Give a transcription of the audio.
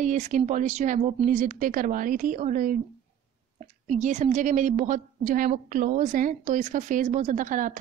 ये skin polish जो है वो अपनी ज़िद पे करवा रही थी और ये समझे कि मेरी बहुत जो है वो क्लोज़ हैं, तो इसका फेस बहुत ज़्यादा ख़राब था।